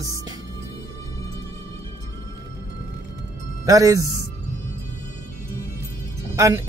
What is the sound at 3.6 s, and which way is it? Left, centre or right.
Speech, centre.